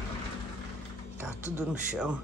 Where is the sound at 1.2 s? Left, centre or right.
Centre.